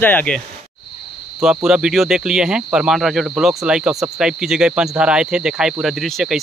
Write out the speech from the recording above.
जाए आगे। तो आप पूरा वीडियो देख लिए हैं। परमान राजौर ब्लॉग्स लाइक और सब्सक्राइब कीजिएगा। पंचधारा आए थे, दिखाए पूरा दृश्य कैसे।